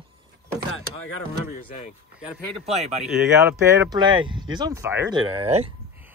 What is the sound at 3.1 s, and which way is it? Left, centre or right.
Speech, centre.